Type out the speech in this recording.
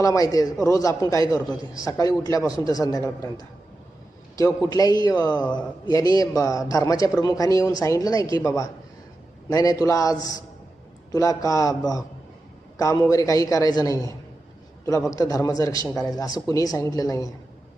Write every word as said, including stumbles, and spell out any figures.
मला माहिती आहे रोज आपण काय करतो ते सकाळी उठल्यापासून ते संध्याकाळपर्यंत. किंवा कुठल्याही यांनी ब धर्माच्या प्रमुखांनी येऊन सांगितलं नाही की बाबा नाही नाही तुला आज तुला का ब काम वगैरे काही करायचं नाही आहे, तुला फक्त धर्माचं रक्षण करायचं, असं कुणीही सांगितलं नाही आहे.